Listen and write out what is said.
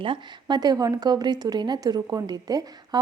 ಮತ್ತು ಒಣಕೊಬ್ಬರಿ ತುರಿನ ತುರ್ಕೊಂಡಿದ್ದೆ.